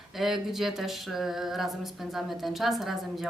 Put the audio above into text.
Gdzie też razem spędzamy ten czas, razem działamy.